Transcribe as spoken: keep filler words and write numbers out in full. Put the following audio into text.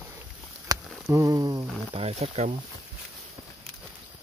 อืมตายสักกำ